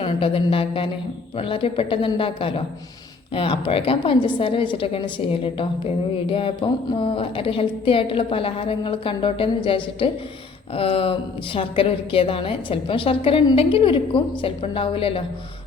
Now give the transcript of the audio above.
കേട്ടോ അത് ഉണ്ടാക്കാൻ. വളരെ പെട്ടെന്ന് ഉണ്ടാക്കാമല്ലോ. അപ്പോഴൊക്കെ പഞ്ചസാര വെച്ചിട്ടൊക്കെയാണ് ചെയ്യൽ കേട്ടോ. പിന്നെ വീഡിയോ ആയപ്പോൾ ഒരു ഹെൽത്തി ആയിട്ടുള്ള പലഹാരങ്ങൾ കണ്ടോട്ടെ എന്ന് വിചാരിച്ചിട്ട് ശർക്കര ഉരുക്കിയതാണ്. ചിലപ്പം ശർക്കര ഉണ്ടെങ്കിൽ ഉരുക്കും, ചിലപ്പോൾ ഉണ്ടാവില്ലല്ലോ.